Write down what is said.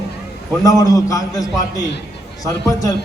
Kondamadugu Congress party sarpanch.